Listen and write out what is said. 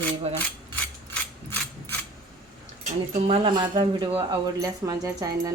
हे बघा. आणि तुम्हाला माझा व्हिडिओ आवडल्यास माझ्या चॅनल.